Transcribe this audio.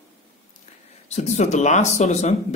So this was the last solution.